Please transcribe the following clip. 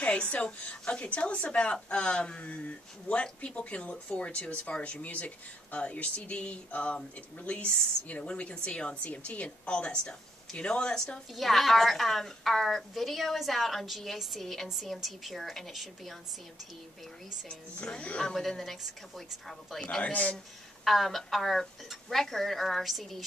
Okay, so, tell us about what people can look forward to as far as your music, your CD release, you know, when we can see you on CMT and all that stuff. Do you know all that stuff? Yeah, our video is out on GAC and CMT Pure, and it should be on CMT very soon, within the next couple weeks probably. Nice. And then our record, or our CD,